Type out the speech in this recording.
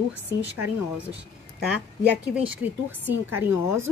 Ursinhos carinhosos, tá? E aqui vem escrito ursinho carinhoso.